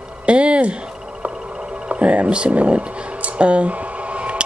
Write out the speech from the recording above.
Alright, I'm assuming what.